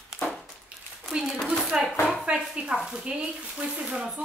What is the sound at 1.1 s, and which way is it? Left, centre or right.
Speech, centre.